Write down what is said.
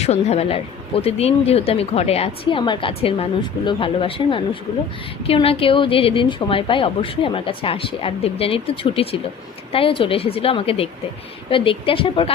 সন্ধ্যাবেলার। প্রতিদিন যেহেতু আমি ঘরে আছি, আমার কাছের মানুষগুলো, ভালোবাসার মানুষগুলো কেউ না কেউ যে যেদিন সময় পায় অবশ্যই আমার কাছে আসে। আর দেবযানীর তো ছুটি ছিল, তাইও চলে এসেছিলো আমাকে দেখতে। এবার দেখতে আসার পর।